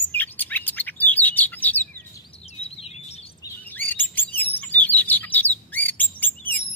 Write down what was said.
(no speech)